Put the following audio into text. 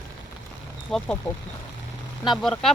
Wo pho pho. Na borka.